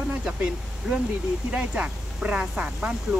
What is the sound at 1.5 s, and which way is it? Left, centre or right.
Speech, centre.